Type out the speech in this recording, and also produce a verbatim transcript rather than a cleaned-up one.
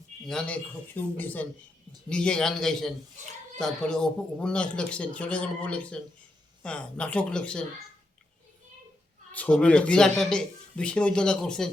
গানে খুব সুর দিয়েছেন, নিজে গান গাইছেন, তারপরে উপ- উপন্যাস লিখছেন, ছোট গল্প লিখছেন, হ্যাঁ, নাটক লিখছেন, ছবি আঁকছেন। বিরাট একটা বিশ্ববিদ্যালয় করছেন।